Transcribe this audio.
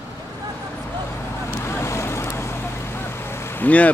Nie.